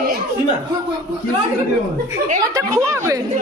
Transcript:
এটা খুয়াবে।